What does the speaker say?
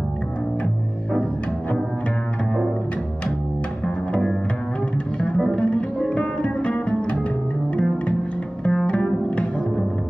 (no speech)